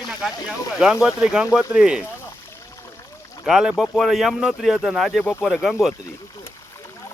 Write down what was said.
ગંગોત્રી ગંગોત્રી. કાલે બપોરે યમનોત્રી હતા ને આજે બપોરે ગંગોત્રી.